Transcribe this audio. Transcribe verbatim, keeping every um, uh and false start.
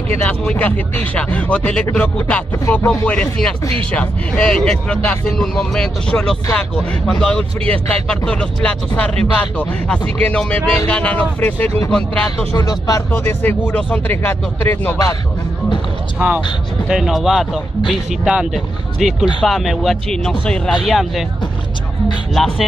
Quedas muy cajetilla o te electrocutas, tu foco muere sin astillas. Ey, explotas en un momento, yo lo saco. Cuando hago el freestyle parto los platos, arrebato. Así que no me vengan a ofrecer un contrato, yo los parto de seguro, son tres gatos, tres novatos. Ah, tres novatos, visitantes, disculpame guachín, no soy radiante. La